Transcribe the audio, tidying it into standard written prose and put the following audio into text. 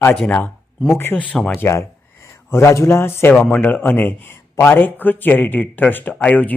આજના મુખ્ય સમાચાર. રાજુલા સેવા મંડળ અને પારેખ ચેરિટી ટ્રસ્ટ આયોજિત.